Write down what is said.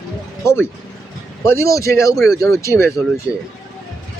ဟုတ်ပြီ။ဖွဲ့စည်းပုံအခြေခံဥပဒေကိုကျွန်တော်တို့ကြည့်မယ်ဆိုလို့ရှိရင်